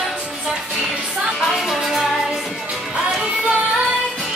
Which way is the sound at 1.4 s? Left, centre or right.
Centre.